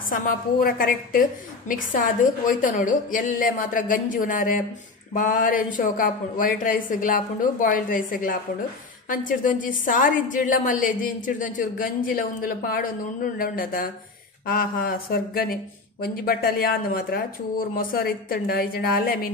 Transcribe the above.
ಸಮ ಪೂರ correct mix ಆದ್ ಹೋಯ್ತ ನೋಡು. ಎಲ್ಲೆ ಮಾತ್ರ ಗಂಜಿ ಉನಾರೆ ಬಾರಿ ಒಂಜಿ ಶೋಕ ಆಪುಂಡು. White rice ಗ್ಲಾಪುಂಡು, boiled rice ಗ್ಲಾಪುಂಡು. ಅಂಚಿರ್ದೊಂಜಿ ಸಾರಿಜ್ಜಿಡ್ಲ ಮಲ್ಲೆಜ್ಜಿ, ಇಂಚಿರ್ದೊಂಚೂರು ಗಂಜಿಲ ಉಂದುಲ ಪಾಡೊಂದು ಉಂಡು ಉಂಡ ಉಂಡದ ಆಹಾ ಸ್ವರ್ಗನೆ. ಒಂಜಿ ಬಟ್ಟಲಿ ಯಾಂದ್ ಮಾತ್ರ ಚೂರು ಮೊಸರು ಇತ್ತುಂಡ ಇಜ್ಜಂಡ ಅಲೆ ಮೀನ್.